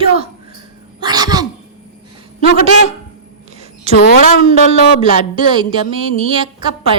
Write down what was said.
Yo, what happened? നോക്കട്ടെ, ചോള ഉണ്ടല്ലോ, blood. എൻ്റെ അമ്മേ, നീയൊക്കെ.